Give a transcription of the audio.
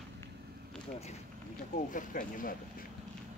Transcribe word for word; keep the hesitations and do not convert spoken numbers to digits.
Это никакого катка не надо.